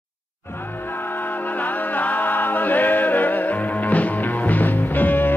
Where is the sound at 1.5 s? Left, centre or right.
Left.